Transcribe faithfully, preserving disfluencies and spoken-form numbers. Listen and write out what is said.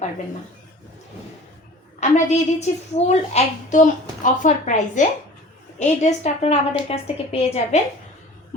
পারবেন না। আমরা দিয়ে দিচ্ছি ফুল একদম অফার প্রাইসে। এই ড্রেসটা আপনারা আমাদের কাছ থেকে পেয়ে যাবেন।